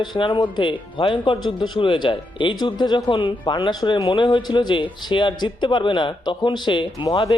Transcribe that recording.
সেনার মধ্যে ভয়ঙ্কর যুদ্ধ শুরু হয়ে যায়। এই যুদ্ধে যখন বাণাসুরের মনে হয়েছিল যে সে আর জিততে পারবে না, তখন সে মহাদেব।